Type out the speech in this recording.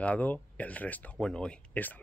El resto. Bueno, hoy, esta.